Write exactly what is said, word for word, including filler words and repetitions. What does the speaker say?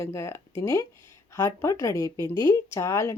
తినే hot pot ready అయిపోయింది. చాలా.